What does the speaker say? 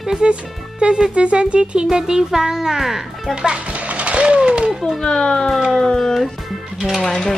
这是直升机停的地方啦。有吧？哦，崩啊！你玩对。